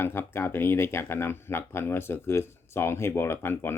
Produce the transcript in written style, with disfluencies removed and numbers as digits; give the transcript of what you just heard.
ครับ9ตัวนี้ได้จากการนำหลักพันวัสดุคือ 2 ให้บวกหลักพันก่อน